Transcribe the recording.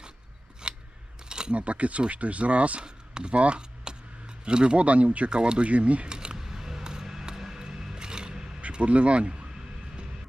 Na takie coś to jest raz, dwa, żeby woda nie uciekała do ziemi przy podlewaniu.